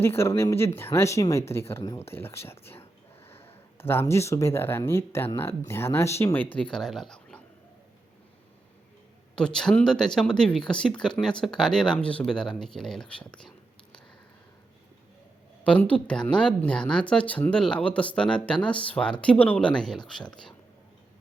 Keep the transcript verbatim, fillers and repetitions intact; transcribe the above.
करणे म्हणजे ज्ञानाशी मैत्री करणे होते, लक्षात घ्या. तर रामजी सुभेदारांनी त्यांना ज्ञानाशी मैत्री करायला लावलं. तो छंद त्याच्यामध्ये विकसित करण्याचं कार्य रामजी सुभेदारांनी केलं, हे लक्षात घ्या. परंतु त्यांना ज्ञानाचा छंद लावत असताना त्यांना स्वार्थी बनवलं नाही, हे लक्षात घ्या.